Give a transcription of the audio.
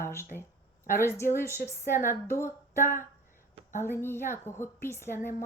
Розділивши все на до та, але ніякого після нема.